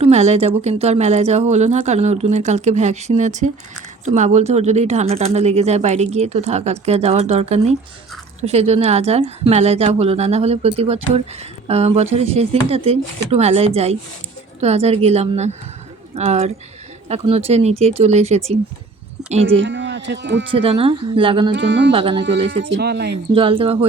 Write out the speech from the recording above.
মেলায় যাব, কিন্তু আর মেলায় যাওয়া হলো না, কারণ অর্জুনের কালকে ভ্যাকসিন আছে। তো মা বলছে ওর যদি ঠান্ডা টান্ডা লেগে যায় বাইরে গিয়ে, তো থাক, আজকে আর যাওয়ার দরকার নেই। তো সেই জন্য আজ আর মেলায় যাওয়া হলো না। না হলে প্রতি বছর বছরের শেষ দিনটাতে একটু মেলায় যাই, তো আজ আর গেলাম না। আর এখন হচ্ছে নিচে চলে এসেছি, এই যে উচ্ছে দানা লাগানোর জন্য বাগানে চলে এসেছি। জল দেওয়া।